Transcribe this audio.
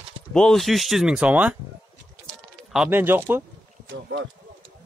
Болушу 300 000 сом, а? Обмен жокпу? Жок, бар.